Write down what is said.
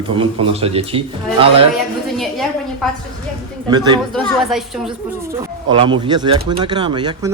Po nasze dzieci, ale jakby nie patrzeć, jakby to nie zdążyła zajść w ciąży spożywczą. Ola mówi: Jezu, jak my nagramy, jak my